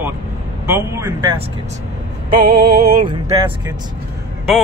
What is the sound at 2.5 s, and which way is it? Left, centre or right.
Music, right.